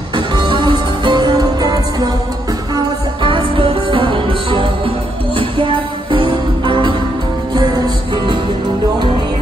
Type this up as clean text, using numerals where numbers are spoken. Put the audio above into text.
I used to dance on the dance floor. I was the icebergs from the shore. She got me on chemistry and don't.